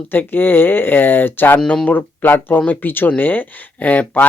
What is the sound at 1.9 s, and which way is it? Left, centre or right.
Speech, left.